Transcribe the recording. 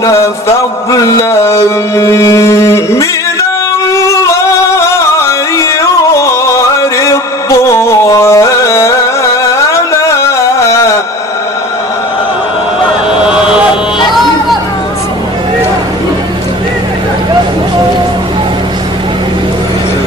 فضلا من الله ورضوانا.